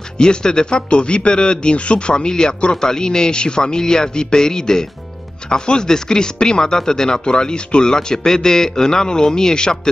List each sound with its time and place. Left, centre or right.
0.2 s a man's voice: left